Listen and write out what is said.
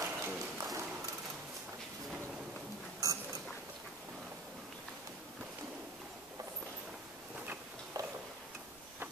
Sì.